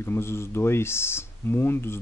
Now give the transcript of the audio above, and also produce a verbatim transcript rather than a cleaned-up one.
Digamos, os dois mundos.